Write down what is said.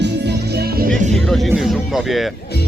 Piknik rodziny w Żółkowie.